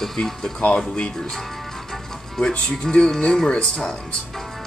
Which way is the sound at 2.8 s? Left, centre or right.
Centre.